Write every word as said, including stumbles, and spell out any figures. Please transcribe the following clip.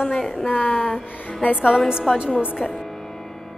Na, na Escola Municipal de Música.